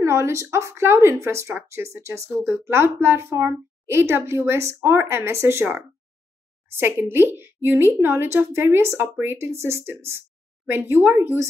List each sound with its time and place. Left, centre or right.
0.0 s a woman's voice: right